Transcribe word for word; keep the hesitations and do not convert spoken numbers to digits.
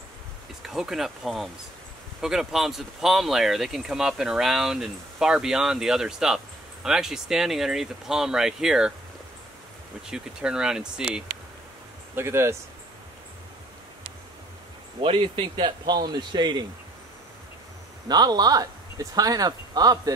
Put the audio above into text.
is coconut palms. Coconut palms with the palm layer, they can come up and around and far beyond the other stuff. I'm actually standing underneath a palm right here, which you could turn around and see. Look at this. What do you think that palm is shading? Not a lot. It's high enough up that